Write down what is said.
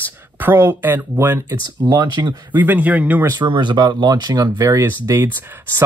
Pro and when it's launching. We've been hearing numerous rumors about launching on various dates.